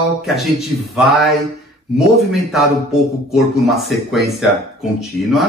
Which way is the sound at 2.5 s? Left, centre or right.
Centre.